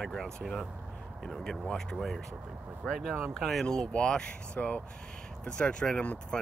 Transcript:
Ground so you're not, you know, getting washed away or something. Like right now, I'm kind of in a little wash, so if it starts raining, I'm going to find